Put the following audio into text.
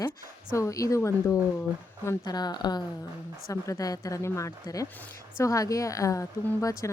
So ಇದು ಒಂಥರ ಸಂಪ್ರದಾಯ ಥರನೇ ಮಾಡ್ತಾರೆ. ಸೊ ಹಾಗೆ ತುಂಬ ಚೆನ್ನಾಗಿ.